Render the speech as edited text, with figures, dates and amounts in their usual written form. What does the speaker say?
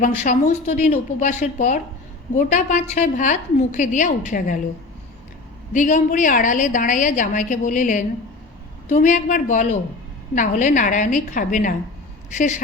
এবং সমস্ত দিন উপবাসের পর গোটা 5-6 ভাত মুখে দিয়া উঠিয়া গেল। দিগম্বরী আড়ালে দাঁড়াইয়া জামাইকে বলিলেন, তুমি একবার বলো, না হলে নারায়ণী খাবে না। সে।